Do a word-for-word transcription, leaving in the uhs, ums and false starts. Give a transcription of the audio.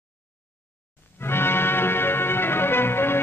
(no speech)